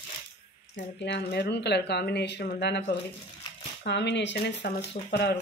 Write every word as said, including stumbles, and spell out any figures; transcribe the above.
இருக்குல்லையா? Maroon colour combination முந்தான பகுதி. காம்பினேஷனே செம சூப்பராக இருக்கும்.